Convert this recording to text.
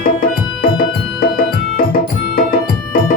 (no speech)